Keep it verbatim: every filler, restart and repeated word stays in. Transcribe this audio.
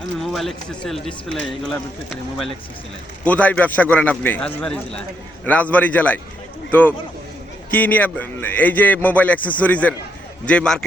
আমি mobile এক্সেসেল display এগুলা বিক্রি করি, মোবাইল এক্সেসেল। কোথায় ব্যবসা করেন আপনি? রাজবাড়ী জেলা। রাজবাড়ী জেলায়। তো কি নিয়ে উম, এই যে মোবাইল অ্যাক্সেসরিজের যে মার্কেট।